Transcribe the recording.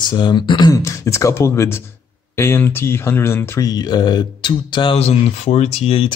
It's coupled with AMT 103, 2048